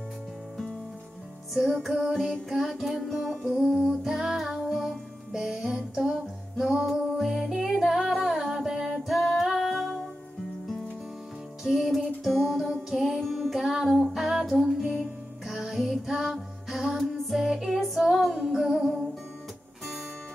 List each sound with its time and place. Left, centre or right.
1.5 s music: centre
3.6 s music: centre
11.6 s music: centre